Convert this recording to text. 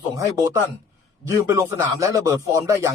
ส่งให้โบตันยืมไปลงสนามและระเบิดฟอร์มได้อย่าง